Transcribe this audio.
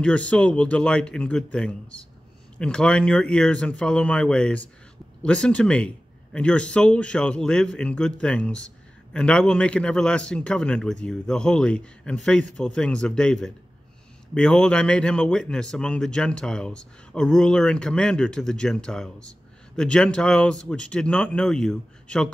Your soul will delight in good things. Incline your ears and follow my ways. Listen to me, and your soul shall live in good things, and I will make an everlasting covenant with you, the holy and faithful things of David. Behold, I made him a witness among the Gentiles, a ruler and commander to the Gentiles. The Gentiles which did not know you shall